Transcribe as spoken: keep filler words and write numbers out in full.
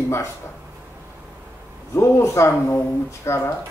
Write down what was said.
いました。ゾウさんのうちから。